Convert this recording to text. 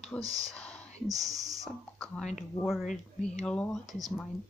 Was in some kind of worried me a lot is my